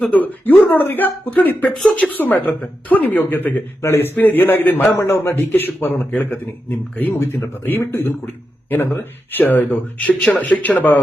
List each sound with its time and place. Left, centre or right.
0.1 s speech: left
1.7 s speech: centre
2.0 s speech: left
3.8 s speech: left